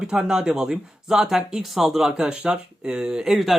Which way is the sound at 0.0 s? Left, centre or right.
Centre.